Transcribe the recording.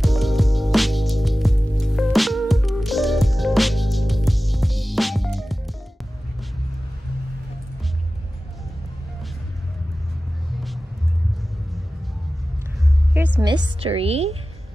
Here's Mystery.